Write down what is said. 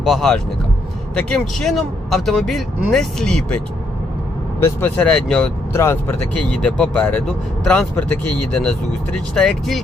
Багажника. Таким чином, автомобіль не сліпить безпосередньо транспорт, який їде попереду, транспорт, який їде назустріч, та як тільки